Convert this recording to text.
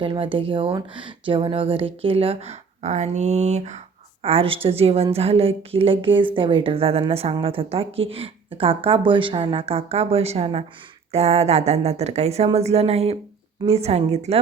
हॉटेलमध्ये घेऊन जेवण वगैरे केलं आणि आरुषचं जेवण झालं की लगेच त्या वेटर दादांना सांगत होता की काका बस आणा, काका बस आणा. त्या दादांना तर काही समजलं नाही. मी सांगितलं.